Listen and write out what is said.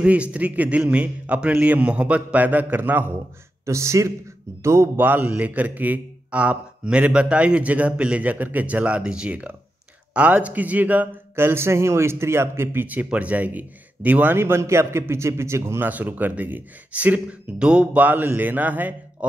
भी स्त्री के दिल में अपने लिए मोहब्बत पैदा करना हो तो सिर्फ दो बाल लेकर के आप मेरे बताए हुए जगह पे ले जा कर के जला दीजिएगा। आज कीजिएगा, कल से ही वो स्त्री आपके पीछे पड़ जाएगी, दीवानी बन के आपके पीछे पीछे घूमना शुरू कर देगी। सिर्फ दो बाल लेना है।